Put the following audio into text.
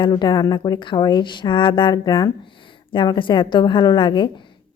আলুটা রান্না করে খাওয়া, এর স্বাদ আর ঘ্রাণ যে আমার কাছে এত ভালো লাগে।